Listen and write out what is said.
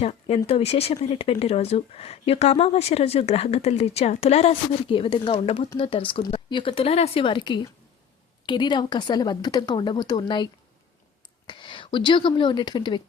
ఎంతో విశేషమైనటువంటి రోజు. ఈ యొక్క అమావాస్య రోజు గ్రహగతుల రీత్యా తులారాశి వారికి ఏ విధంగా ఉండబోతుందో తెలుసుకుందాం. ఈ యొక్క తులారాశి వారికి కెరీర్ అవకాశాలు అద్భుతంగా ఉండబోతూ ఉన్నాయి. ఉద్యోగంలో ఉన్నటువంటి వ్యక్తులు.